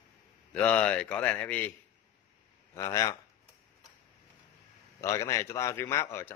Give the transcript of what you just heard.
Rồi, có đèn FI. À, thấy không? Rồi cái này chúng ta remap ở.